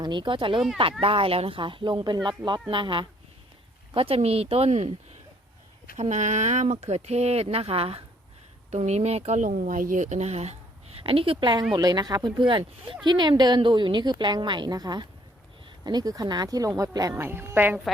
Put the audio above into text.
นี้ก็จะเริ่มตัดได้แล้วนะคะ ลงเป็นล็อตๆนะคะ ก็จะมีต้น คะน้ามะเขือเทศนะคะ ตรงนี้แม่ก็ลงไว้เยอะนะคะ อันนี้คือแปลงหมดเลยนะคะ เพื่อนๆ ที่เนมเดินดูอยู่นี่คือแปลงใหม่นะคะ อันนี้คือคะน้าที่ลงไว้แปลงใหม่ แปลง